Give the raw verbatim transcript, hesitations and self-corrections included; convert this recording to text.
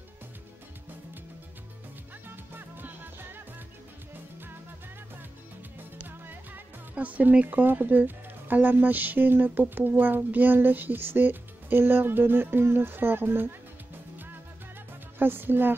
Passer mes cordes à la machine pour pouvoir bien les fixer et leur donner une forme. Facile à